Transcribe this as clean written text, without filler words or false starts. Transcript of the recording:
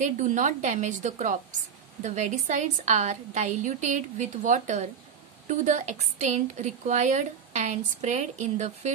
They do not damage the crops. The weedicides are diluted with water to the extent required and spread in the